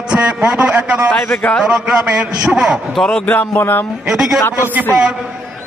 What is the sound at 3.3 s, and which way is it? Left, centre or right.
Speech, left.